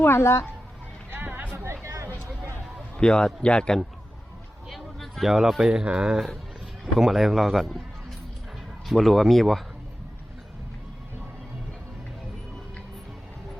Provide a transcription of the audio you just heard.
วันละ พี่ออดญาติกัน เดี๋ยวเราไปหา พวงมาลัยของเราก่อน บ่รู้ว่ามีบ่